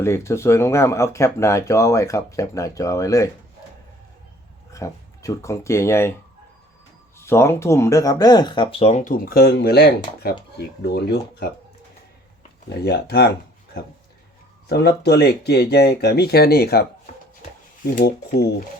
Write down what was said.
เลขสวยๆงามๆเอาแคปหน้าจอไว้ครับแคปหน้าจอไว้เลย ครับ ชุดของเจใหญ่2 ทุ่มเด้อครับเด้อครับ2 ทุ่มครึ่งมือแรงครับ อีกโดนอยู่ครับ ระยะทางครับ สำหรับตัวเลขเจใหญ่ก็มีแค่นี้ครับ มีหกคู่